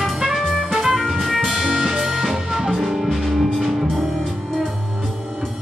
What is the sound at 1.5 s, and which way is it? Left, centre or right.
Music, centre.